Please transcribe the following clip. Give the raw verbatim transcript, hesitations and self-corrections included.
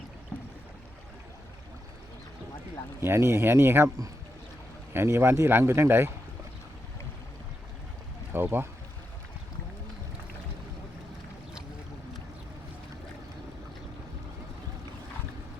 แหนี่แหนี่ครับ แหนี่วันที่หลังเป็นจังได เขาปะ